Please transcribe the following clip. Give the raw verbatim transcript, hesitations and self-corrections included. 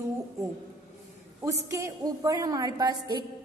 O। उसके ऊपर हमारे पास एक।